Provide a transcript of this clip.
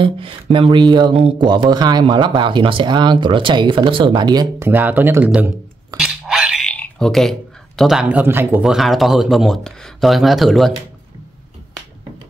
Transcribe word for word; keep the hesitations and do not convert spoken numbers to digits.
memory của vê hai mà lắp vào thì nó sẽ kiểu nó chảy cái phần lớp sơn bạn đi ấy, thành ra tốt nhất là đừng. Ok, rõ ràng âm thanh của vê hai nó to hơn vê một. Rồi chúng ta thử luôn.